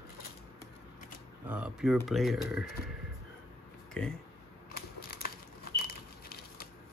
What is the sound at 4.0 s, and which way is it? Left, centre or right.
Speech, centre.